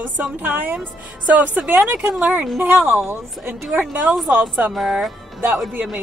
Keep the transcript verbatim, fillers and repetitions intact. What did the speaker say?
Sometimes. So if Savannah can learn nails and do her nails all summer, that would be amazing.